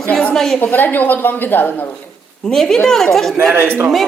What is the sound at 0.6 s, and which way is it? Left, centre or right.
A woman's voice, left.